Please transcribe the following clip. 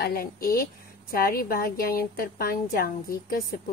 A, cari bahagian yang terpanjang jika 10